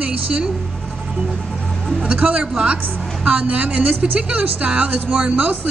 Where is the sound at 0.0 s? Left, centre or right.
Right.